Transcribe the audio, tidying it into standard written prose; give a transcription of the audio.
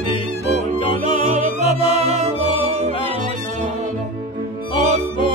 Mit mondaná babám, ha elhagynának? Azt.